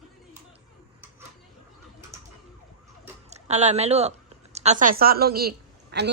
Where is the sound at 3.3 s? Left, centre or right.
Centre.